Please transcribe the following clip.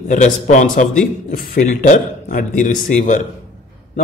response of the filter at the receiver. Now